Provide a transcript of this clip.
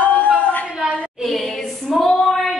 Magpapakilala. Is more.